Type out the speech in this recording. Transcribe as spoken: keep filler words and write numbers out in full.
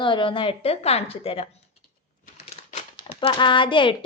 ഓരോന്നായിട്ട് കാണിച്ചു തരാം. അപ്പോൾ ആദ്യമായിട്ട്.